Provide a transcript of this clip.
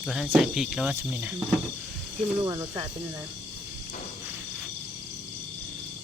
บ่ทันใส่พริกแล้วว่าส่ำนี้นะ ชิมดูว่ารสชาติเป็นจั่งใด